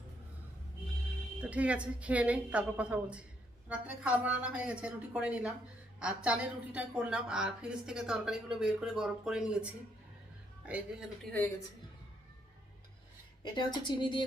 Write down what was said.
তো ঠিক আছে, খেয়ে নেই, তারপর কথা বলছি। রাত্রে খাবার বানানো হয়ে গেছে, রুটি করে নিলাম, আর চালের রুটিটা করলাম, আর ফ্রিজ থেকে তরকারিগুলো বের করে গরম করে নিয়েছি। এই যে রুটি হয়ে গেছে। এটা হচ্ছে চিনি দিয়ে।